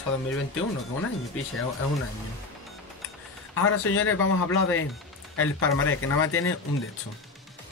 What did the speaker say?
Hasta 2021, que es un año, piche, es un año. Ahora, señores, vamos a hablar de el palmarés, que nada más tiene un de estos.